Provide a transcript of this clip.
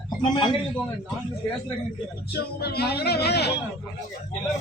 நம்ம அங்க போங்க, நாங்க பேசுறதுக்கு.